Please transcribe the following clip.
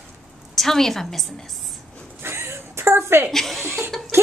Tell me if I'm missing this. Perfect.